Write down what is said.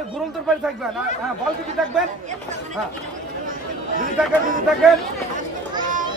ঘুরন্তর বাড়ি থাকবেন, হ্যাঁ বল দিকে থাকবেন, হ্যাঁ দিদি থাকেন, দিদি থাকেন।